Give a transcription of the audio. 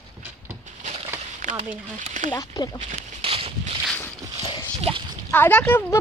A, bine, hai. Da, plecăm. Și da. Dacă vă